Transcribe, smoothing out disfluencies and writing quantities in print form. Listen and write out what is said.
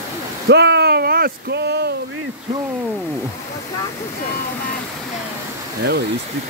To Vaskoviću! Evo, isti.